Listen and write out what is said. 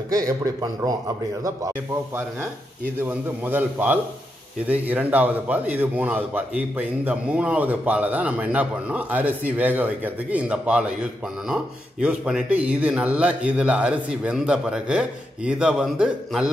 எப்படி பண்ணுறோம் அப்படிங்கிறத இப்போ பாருங்கள். இது வந்து முதல் பால், இது இரண்டாவது பால், இது மூணாவது பால். இப்போ இந்த மூணாவது பாலை தான் நம்ம என்ன பண்ணணும், அரிசி வேக வைக்கிறதுக்கு இந்த பாலை யூஸ் பண்ணணும். யூஸ் பண்ணிவிட்டு இது நல்லா இதில் அரிசி வெந்த பிறகு இதை வந்து நல்லா